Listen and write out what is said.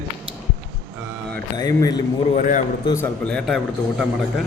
Time ಇಲ್ಲಿ 3:30 ಆಗ್ಬಿಡ್ತು, ಸ್ವಲ್ಪ ಲೇಟ್ ಆಗ್ಬಿಡ್ತು ಊಟ ಮಾಡೋಕೆ.